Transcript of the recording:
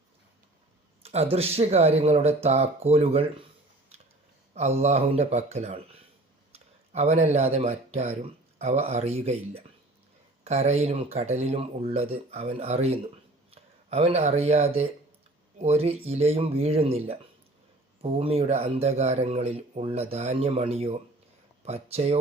അദൃശ്യകാര്യങ്ങളുടെ താക്കോലുകൾ അള്ളാഹുവിന്റെ പക്കലാണ്. അവനല്ലാതെ മറ്റാരും അവ അറിയുകയില്ല. കരയിലും കടലിലും ഉള്ളത് അവൻ അറിയുന്നു. അവൻ അറിയാതെ ഒരു ഇലയും വീഴുന്നില്ല. ഭൂമിയുടെ അന്ധകാരങ്ങളിൽ ഉള്ള ധാന്യമണിയോ പച്ചയോ.